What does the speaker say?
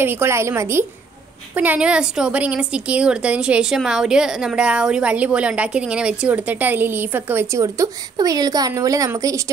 ഫെവിക്കോൾ ആയാലും മതി. അപ്പോൾ ഞാൻ സ്ട്രോബെറി ഇങ്ങനെ സ്റ്റിക്ക് ചെയ്ത് കൊടുത്തതിന് ശേഷം ആ ഒരു നമ്മുടെ ആ ഒരു വള്ളി പോലെ ഉണ്ടാക്കിയത് ഇങ്ങനെ വെച്ച് കൊടുത്തിട്ട് അതിൽ ലീഫൊക്കെ വെച്ച് കൊടുത്തു. അപ്പോൾ വീഡിയോയിൽ കാണുന്ന പോലെ നമുക്ക് ഇഷ്ടം.